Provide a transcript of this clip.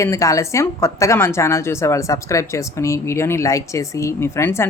ఎందుకు ఆలస్యం, కొత్తగా మన ఛానల్ చూసే వాళ్ళు సబ్స్క్రైబ్ చేసుకుని వీడియోని లైక్ చేసి మీ ఫ్రెండ్స్ అండ్